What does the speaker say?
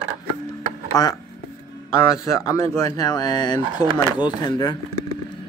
Alright, so I'm gonna go ahead now and pull my goaltender.